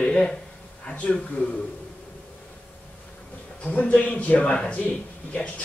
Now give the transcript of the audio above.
아주 부분적인 기여만 하지 이게 아주.